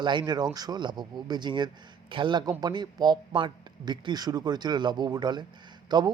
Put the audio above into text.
লাইনের অংশ লাবুবু। বেজিংয়ের খেলনা company pop mart বিক্রি শুরু করেছিল লাবুবু ডলের। তবে।